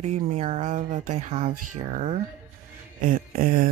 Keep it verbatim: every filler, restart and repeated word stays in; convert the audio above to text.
Mirror that they have here. It is.